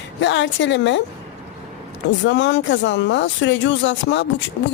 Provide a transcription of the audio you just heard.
Ve erteleme, zaman kazanma, süreci uzatma. Bu